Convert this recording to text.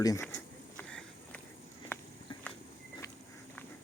Lim.